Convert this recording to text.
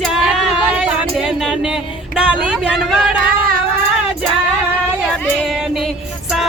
જાય બેનને ડાલી બેન વડાવા જાય બેની.